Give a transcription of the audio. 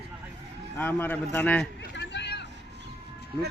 આ અમારે બધાને.